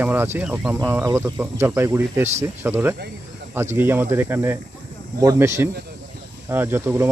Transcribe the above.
আমরা আছি আপাতত জলপাইগুড়িতে এসেছি সদরে। আজকেই আমাদের এখানে বোর্ড মেশিন যতগুলো।